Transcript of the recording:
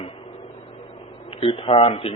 คือทานสิ่ง